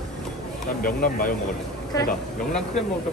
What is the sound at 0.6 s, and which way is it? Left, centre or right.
Speech, left.